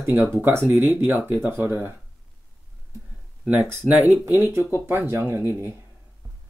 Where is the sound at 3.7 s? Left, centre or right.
Right.